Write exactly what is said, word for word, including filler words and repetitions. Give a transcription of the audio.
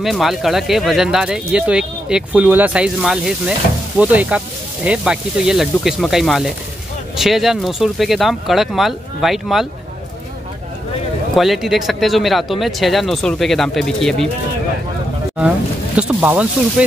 में माल कड़क है, वजनदार है। ये तो एक एक फुल वाला साइज माल है इसमें, वो तो एक आध है, बाकी तो ये लड्डू किस्म का ही माल है। छः हज़ार नौ सौ रुपये के दाम, कड़क माल, वाइट माल, क्वालिटी देख सकते हैं जो मेरे हाथों में छः हज़ार नौ सौ रुपये के दाम पे बिकी अभी। दोस्तों बावन सौ रुपये।